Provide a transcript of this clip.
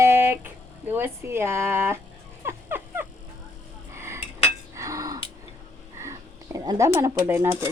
Gawas siya. Andama na po dahil nato.